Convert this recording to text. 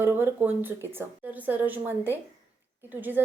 बरोबर कोण चुकीचं. तर सरोज म्हणते की तुझी जर